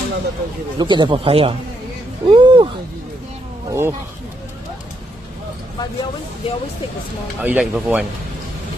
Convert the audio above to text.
Look at the papaya. Ooh. Oh. But they always take the small one. Oh, you like the purple one?